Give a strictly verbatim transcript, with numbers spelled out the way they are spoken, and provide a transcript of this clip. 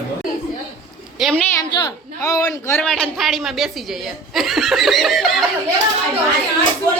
એમ નહીં, એમ જો હો ઘરવાળાની થાળીમાં બેસી જઈએ.